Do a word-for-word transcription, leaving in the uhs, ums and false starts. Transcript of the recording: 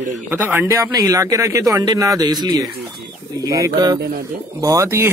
मतलब अंडे आपने हिला के रखे तो अंडे ना दे, इसलिए। जी जी। ये एक अंडे ना दे। बहुत ही।